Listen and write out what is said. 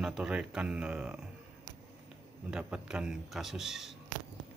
Atau rekan mendapatkan kasus.